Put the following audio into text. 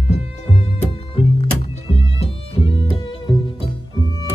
(no speech)